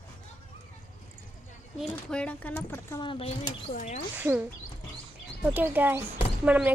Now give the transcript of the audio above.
నీళ్ళు పోయడం కన్నా పడతామన్న భయం ఎక్కువ. ఓకే గాయ్స్, మనం.